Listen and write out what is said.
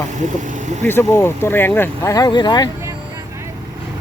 อยู่กับลูกพี่สโบตัวแรงเลยถอยถอยพี่ถอย